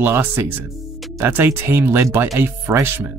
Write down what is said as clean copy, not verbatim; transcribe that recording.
Last season. That's a team led by a freshman.